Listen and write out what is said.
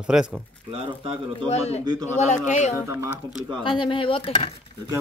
Fresco. Claro está que los dos más dunditos agarraron la receta más complicada. Cánseme ese bote.